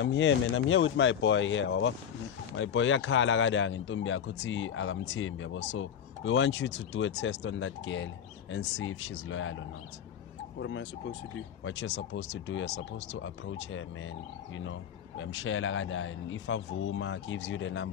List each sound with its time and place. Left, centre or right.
0.0 s speech: left
10.6 s speech: left